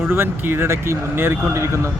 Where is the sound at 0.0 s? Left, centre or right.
Right.